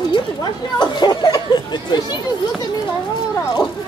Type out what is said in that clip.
You can wash your. And she just looked at me like, hold on.